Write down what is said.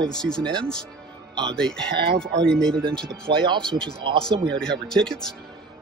The season ends. They have already made it into the playoffs, which is awesome. We already have our tickets.